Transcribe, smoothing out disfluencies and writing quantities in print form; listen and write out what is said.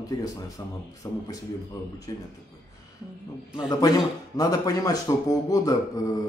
Интересное само по себе обучение такое. Ну, надо понимать, что полгода.